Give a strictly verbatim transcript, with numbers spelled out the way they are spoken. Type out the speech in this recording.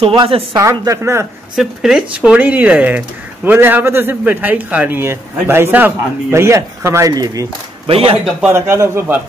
सुबह से शाम तक ना सिर्फ फ्रिज छोड़ ही नहीं रहे हैं। बोले हमें तो सिर्फ मिठाई खानी है। भाई साहब भैया हमारे लिए भी भैया डब्बा रखा था उसमें।